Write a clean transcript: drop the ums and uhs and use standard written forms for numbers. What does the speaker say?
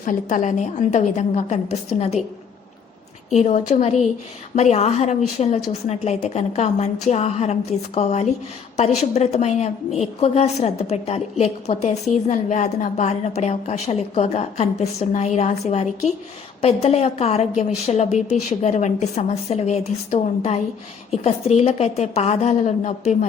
ఫలితాలనే అంత విధంగా కనిపిస్తున్నది. ఈరోజు మరి ఆహారం విషయంలో చూసినట్లయితే కనుక మంచి ఆహారం తీసుకోవాలి. పరిశుభ్రతమైన ఎక్కువగా శ్రద్ధ పెట్టాలి. లేకపోతే సీజనల్ వ్యాధిన బారిన పడే అవకాశాలు ఎక్కువగా కనిపిస్తున్నాయి రాశి వారికి. పెద్దల యొక్క ఆరోగ్య విషయంలో బీపీ, షుగర్ వంటి సమస్యలు వేధిస్తూ ఉంటాయి. ఇక స్త్రీలకైతే పాదాలలో నొప్పి.